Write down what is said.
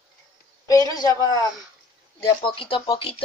Pero ya va de a poquito a poquito.